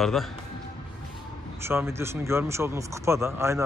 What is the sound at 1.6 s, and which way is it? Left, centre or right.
Speech, centre.